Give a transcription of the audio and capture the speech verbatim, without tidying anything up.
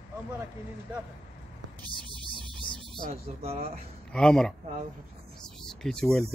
هما راه كاينين داخل. آه الجرده راه عامرة. كيتوالد.